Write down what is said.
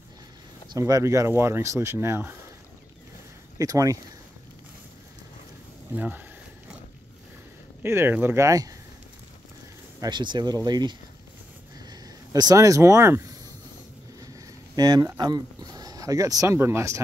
So I'm glad we got a watering solution now. Hey, 20. You know. Hey there, little guy. I should say little lady. The sun is warm. And I got sunburned last time.